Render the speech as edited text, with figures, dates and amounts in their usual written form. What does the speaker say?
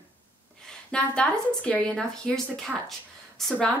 Now, if that isn't scary enough, here's the catch. Surrounding